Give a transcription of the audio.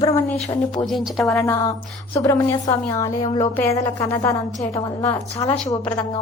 సుబ్రహ్మణ్యేశ్వరిని పూజించటం వలన, సుబ్రహ్మణ్య స్వామి ఆలయంలో పేదలకు అన్నదానం చేయటం వలన చాలా శుభప్రదంగా.